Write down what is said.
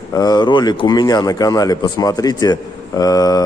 Ролик у меня на канале посмотрите.